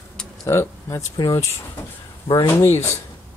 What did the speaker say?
So that's pretty much burning leaves.